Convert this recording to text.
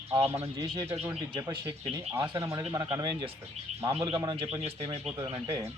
ఆ మనం చేసేటటువంటి జపశక్తిని ఆసనం అనేది మనకు అన్వయం చేస్తుంది. మామూలుగా మనం జపం చేస్తే ఏమైపోతుంది అంటే